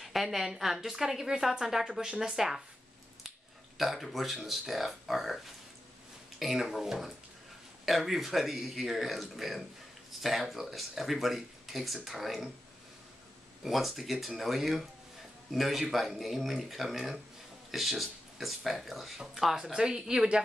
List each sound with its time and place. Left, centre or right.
0.0 s a woman's voice: centre
6.4 s speech: centre
13.7 s speech: centre